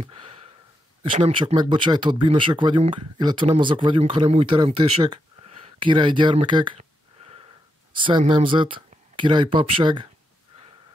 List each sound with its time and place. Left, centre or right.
0.0 s sniff: centre
1.0 s speech: centre